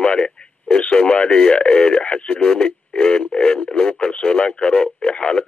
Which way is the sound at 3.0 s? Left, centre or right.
Left.